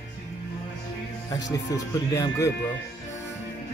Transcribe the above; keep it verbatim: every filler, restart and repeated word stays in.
Actually feels pretty damn good, bro.